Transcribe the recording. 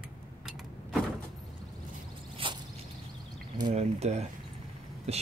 And the